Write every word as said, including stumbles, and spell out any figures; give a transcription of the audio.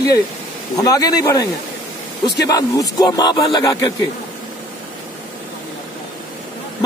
लिए हम आगे नहीं बढ़ेंगे। उसके बाद उसको मां बहन लगा करके।